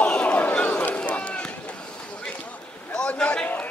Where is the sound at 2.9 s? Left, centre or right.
Centre.